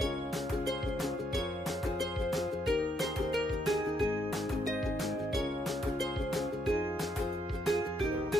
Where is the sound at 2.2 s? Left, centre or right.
Centre.